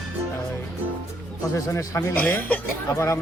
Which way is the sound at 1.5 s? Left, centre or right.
Left.